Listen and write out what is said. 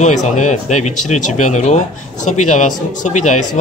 에서는 내 위치를 주변으로 소비자의.